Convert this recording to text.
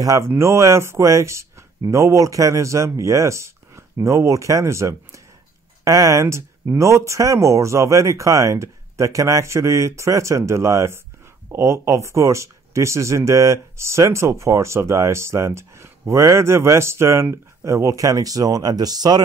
Have no earthquakes, no volcanism, yes, no volcanism, and no tremors of any kind that can actually threaten the life. Of course, this is in the central parts of the Iceland, where the western volcanic zone and the southern